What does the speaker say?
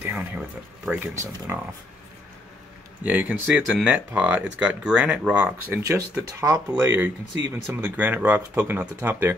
Down here without breaking something off. Yeah, you can see it's a net pot. It's got granite rocks, and just the top layer, you can see even some of the granite rocks poking out the top there.